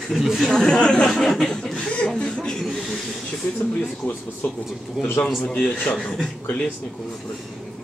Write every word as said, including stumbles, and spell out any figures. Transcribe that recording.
Очікується приїзд якогось високого державного діяча, там, Колєсніков, наприклад.